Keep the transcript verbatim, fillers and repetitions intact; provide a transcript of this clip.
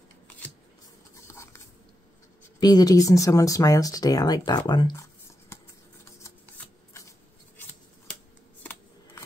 Be the reason someone smiles today. I like that one.